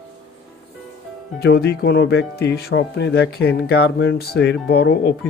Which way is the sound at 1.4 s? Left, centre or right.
Left.